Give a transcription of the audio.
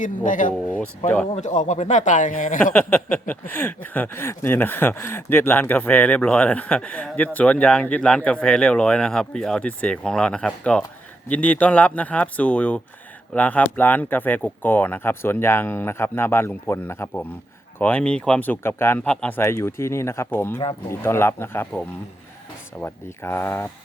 น โอ้โห นะครับ สุดยอด คอยดูว่ามันจะออกมาเป็นหน้าตายังไงนะครับ นี่นะครับยึดร้านกาแฟเรียบร้อยแล้วนะยึดสวนยางยึดร้านกาแฟเรียบร้อยนะครับพี่เอาทิศเสกของเรานะครับ ก็ยินดีต้อนรับนะครับ สู่ ร้านครับร้านกาแฟกกอกนะครับ สวนยางนะครับ หน้าบ้านลุงพลนะครับ ผมขอให้มีความสุขกับการพักอาศัยอยู่ที่นี่นะครับ ผม ครับผม ยินดีต้อนรับนะครับ ผม สวัสดีครับ